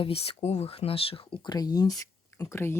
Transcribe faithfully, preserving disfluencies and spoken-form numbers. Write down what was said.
Військових наших українських.